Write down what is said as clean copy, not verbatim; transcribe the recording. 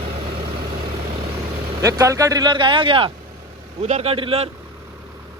ये कल का ड्रिलर गया क्या? उधर का ड्रिलर.